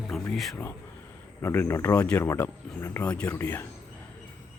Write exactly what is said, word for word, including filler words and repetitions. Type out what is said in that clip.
நந்தீஸ்வரம் நடு நடராஜர் மடம், நடராஜருடைய.